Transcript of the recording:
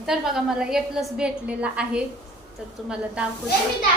तर बघा, मला A+ भेटलेला आहे, तर तुम्हाला दाखवते.